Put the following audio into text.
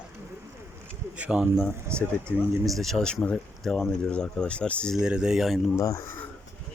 Şu anda sepetli vincimizle çalışmaya devam ediyoruz arkadaşlar. Sizlere de yayınımda.